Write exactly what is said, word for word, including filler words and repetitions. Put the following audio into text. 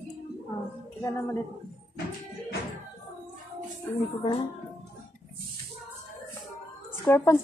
Ah, ikaw naman dito. Hindi ko ba? Square pants.